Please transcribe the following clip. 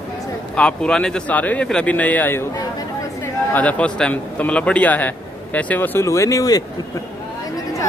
आप पुराने जस आ रहे हो या फिर अभी नए आए हो? अच्छा, फर्स्ट टाइम, तो मतलब बढ़िया है। पैसे वसूल हुए नहीं हुए?